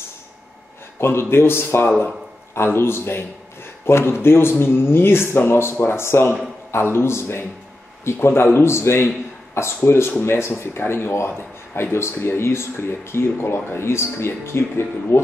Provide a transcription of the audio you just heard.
Quando Deus fala, a luz vem. Quando Deus ministra o nosso coração, a luz vem. E quando a luz vem, as coisas começam a ficar em ordem. Aí Deus cria isso, cria aquilo, coloca isso, cria aquilo, cria aquilo outro.